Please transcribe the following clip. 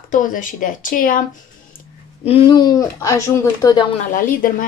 Lactoză și de aceea nu ajung întotdeauna la Lidl, mai